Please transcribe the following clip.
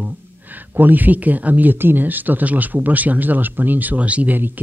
Qualifica amb llatines totes les poblacions de les penínsules Ibèrica.